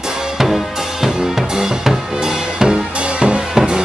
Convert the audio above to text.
(no speech)